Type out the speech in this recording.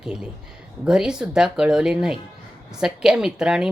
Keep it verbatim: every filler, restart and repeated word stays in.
केले. घरीसुद्धा कळवले नाही. सख्ख्या मित्राने.